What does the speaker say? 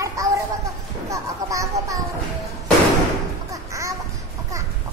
Power ఒక బాగా power ఒక.